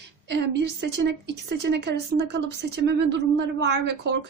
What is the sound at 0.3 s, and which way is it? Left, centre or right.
A woman's voice, right.